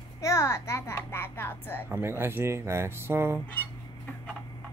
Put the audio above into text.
因为我拿到这里。好，没关系，来收。